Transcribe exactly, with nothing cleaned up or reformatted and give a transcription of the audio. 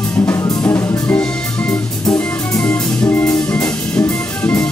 (no speech)